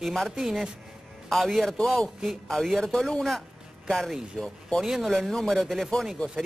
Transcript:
Y Martínez, abierto Auzqui, abierto Luna, Carrillo. Poniéndolo en número telefónico sería.